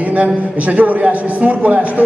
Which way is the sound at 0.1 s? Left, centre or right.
Right.